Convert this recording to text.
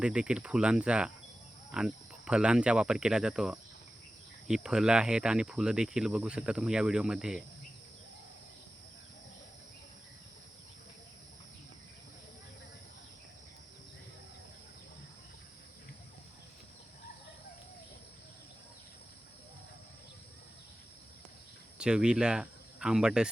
देखील फुलांचा आणि फलांचा वापर केला जातो. ही फळं आहेत आणि फुलं देखील बघू शकता तुम्ही या व्हिडिओमध्ये. चवीला आंबट.